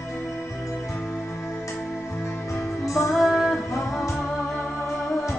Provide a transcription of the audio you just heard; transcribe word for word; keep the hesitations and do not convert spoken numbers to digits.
My heart.